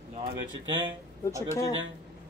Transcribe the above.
No, I bet you can't. Bet you can't.